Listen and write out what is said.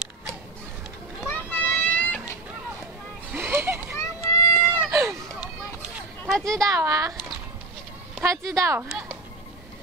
妈妈，妈妈，他知道啊，他知道。